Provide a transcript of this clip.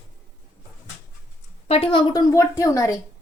पाठीमागून बोट ठेवणार आहे.